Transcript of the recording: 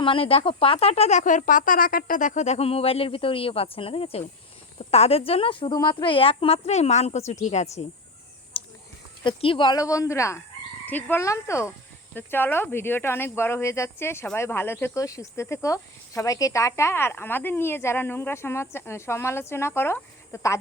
মানে দেখো পাতাটা দেখো, এর পাতার আকারটা দেখো, দেখো মোবাইলের ভিতর ইয়ে পাচ্ছে না, ঠিক আছে? তো তাদের জন্য শুধুমাত্র একমাত্র এই মানকচু ঠিক আছে। তো কি বলো বন্ধুরা, ঠিক বললাম তো? তো চলো, ভিডিওটা অনেক বড় হয়ে যাচ্ছে, সবাই ভালো থেকো, সুস্থ থেকো, সবাইকে টাটা। আর আমাদের নিয়ে যারা নোংরা সমালোচনা করো তো তাদের।